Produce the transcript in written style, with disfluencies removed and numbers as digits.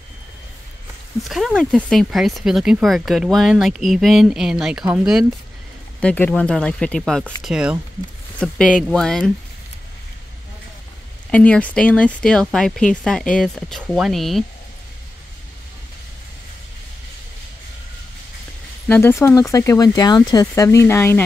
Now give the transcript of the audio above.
It's kind of like the same price if you're looking for a good one, like even in like Home Goods, the good ones are like 50 bucks too. It's a big one. And your stainless steel 5-piece set is 20. Now this one looks like it went down to $79.99.